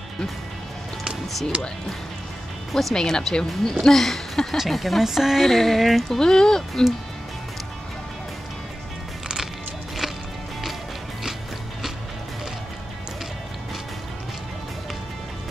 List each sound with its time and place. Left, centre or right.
2.7 s speech: centre
3.7 s speech: centre
4.6 s female singing: centre
5.0 s speech: centre
5.4 s female singing: centre
6.0 s speech: centre